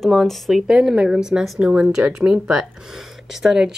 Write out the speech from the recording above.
Them on to sleep in, and my room's a mess, no one judge me, but just thought I'd